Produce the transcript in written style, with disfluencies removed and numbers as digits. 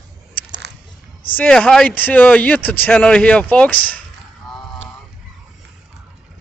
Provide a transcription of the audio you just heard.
Say hi to YouTube channel here, folks.